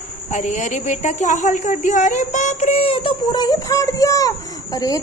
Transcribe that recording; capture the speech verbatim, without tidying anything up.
अरे अरे बेटा क्या हाल कर दिया, अरे बाप रे ये तो पूरा ही फाड़ दिया। अरे।